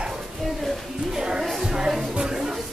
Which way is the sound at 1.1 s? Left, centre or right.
Centre.